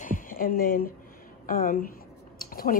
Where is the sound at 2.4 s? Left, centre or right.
Left.